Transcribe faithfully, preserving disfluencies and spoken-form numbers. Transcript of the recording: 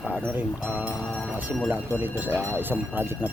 Ano rin, makasimula to rito sa ah, isang project na.